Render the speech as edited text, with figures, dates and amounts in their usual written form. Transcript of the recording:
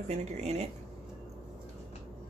Vinegar in it.